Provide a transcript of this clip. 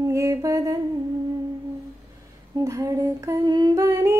ये बदन धड़कन बनी।